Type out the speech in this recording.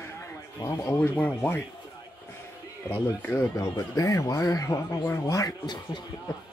Well, I'm always wearing white. But I look good though. But damn, why am I wearing white?